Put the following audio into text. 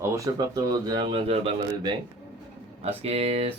অবসরপ্রাপ্ত general manager, Bangladesh bank. আজকে।